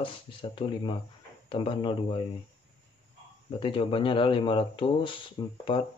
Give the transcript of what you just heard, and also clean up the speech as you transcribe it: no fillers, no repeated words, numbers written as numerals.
15 tambah 02 ini. Berarti jawabannya adalah 504.